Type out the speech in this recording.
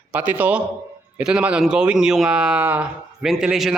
Pati ito naman ongoing yung ventilation.